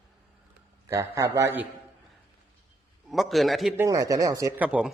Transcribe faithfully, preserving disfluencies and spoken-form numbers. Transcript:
ก็คาดว่าอีก บ่เกินอาทิตย์นึงน่าจะแล้วเสร็จครับผม